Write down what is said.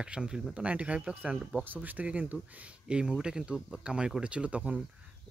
Action ফিল্মে। তো 95 lakhs and box office থেকে কিন্তু এই মুভিটা কিন্তু কামাই করেছিল তখন।